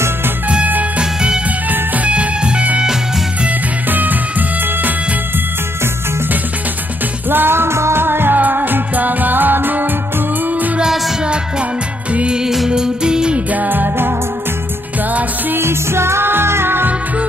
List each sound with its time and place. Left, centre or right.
0.9 s music: centre
3.4 s music: right
7.2 s music: right
10.8 s music: centre
12.4 s music: centre
13.5 s music: right
15.5 s music: right